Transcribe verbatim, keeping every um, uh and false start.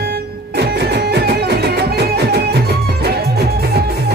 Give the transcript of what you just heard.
(no speech)